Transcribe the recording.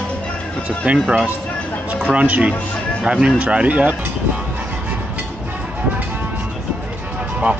It's a thin crust. It's crunchy. I haven't even tried it yet. Wow.